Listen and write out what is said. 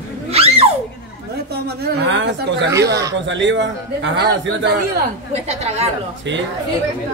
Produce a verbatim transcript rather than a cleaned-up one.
No, de todas maneras. Más, con saliva, con saliva. Ajá, así no te va. Cuesta tragarlo. Sí. Sí.